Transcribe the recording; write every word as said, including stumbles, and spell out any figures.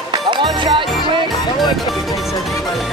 Come on, guys, quick! Come on.